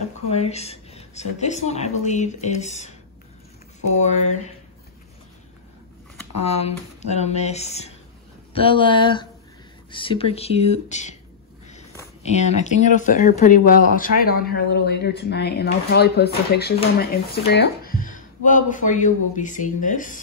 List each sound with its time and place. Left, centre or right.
0.3 s speech: left
3.9 s speech: left
6.4 s speech: left
12.2 s speech: left